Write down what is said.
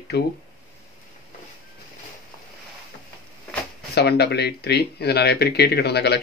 2 7883. இது நிறைய பேர் கேட்டுக்கிட்டு இருந்த கலெக்ஷன்.